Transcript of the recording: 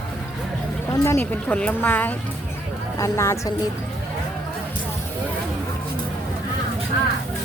ต้นนั่นนี่เป็นผลไม้ นานาชนิด